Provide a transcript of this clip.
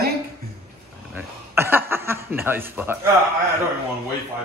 Now he's fucked. I don't even want to wait 5.